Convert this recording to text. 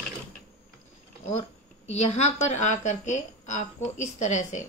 और यहाँ पर आ करके आपको इस तरह से।